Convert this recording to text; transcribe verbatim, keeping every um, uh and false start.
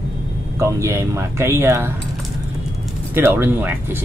Còn về mà cái cái độ linh hoạt thì.